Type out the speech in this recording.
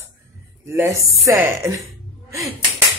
Listen.